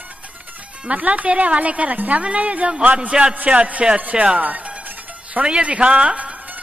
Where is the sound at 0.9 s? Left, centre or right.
Right.